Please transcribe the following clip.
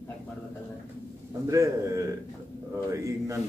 Act ಮಾಡಬೇಕಾದ್ರೆ? ಅಂದರೆ ಈಗ ನಾನು.